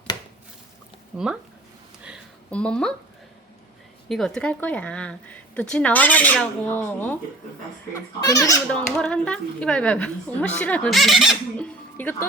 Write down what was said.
엄마? 엄마, 엄마? 이거 어떡할 거야? 또 지 나와버리라고, 어? 건드리면 막 뭐라 한다? 이봐, 이봐, 이봐. 엄마 싫어하는데. 이거 또.